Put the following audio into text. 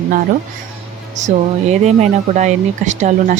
ఉన్నారు. సో ఏదేమైనా కూడా ఎన్ని కష్టాలు.